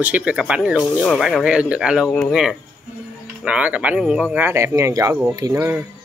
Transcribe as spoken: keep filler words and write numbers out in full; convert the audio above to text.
Ship cho cặp bánh luôn, nếu mà bác nào thấy ưng được alo luôn ha. Đó, cặp bánh cũng có khá đẹp nha, vỏ ruột thì nó.